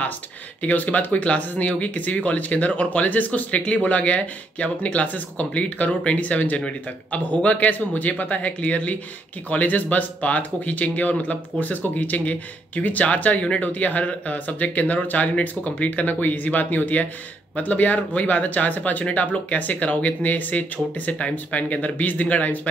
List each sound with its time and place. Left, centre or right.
0.6 s speech: left